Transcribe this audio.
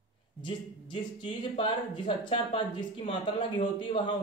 जिस चीज पर, जिस अक्षर पर जिसकी मात्रा लगी होती है वहां।